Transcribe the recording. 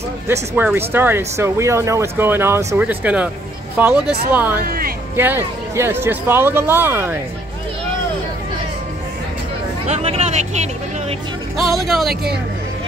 This is where we started, so we don't know what's going on, so we're just going to follow this line. Yes, yes, just follow the line. Look at all that candy. Look at all that candy. Oh, look at all that candy.